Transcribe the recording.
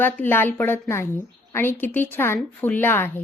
लाल पडत नाही आणि किती छान फुलला आहे.